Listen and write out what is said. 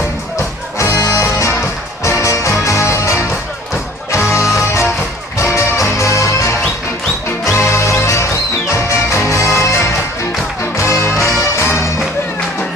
(no speech)